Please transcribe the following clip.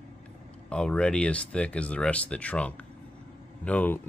Already as thick as the rest of the trunk. No.